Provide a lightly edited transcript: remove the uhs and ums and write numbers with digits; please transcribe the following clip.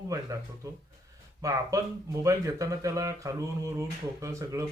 Mobile दाखवतो. मग आपण मोबाईल घेताना त्याला खालून वरून खोकं सगळं.